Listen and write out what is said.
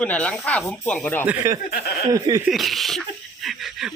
คุณน่ะหลังคาผมกว้างกว่าดอก